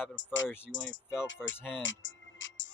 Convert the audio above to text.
Happened first, you ain't felt firsthand.